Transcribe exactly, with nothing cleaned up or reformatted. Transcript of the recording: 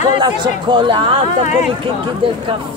Con la cioccolata, con i chicchi del caffè.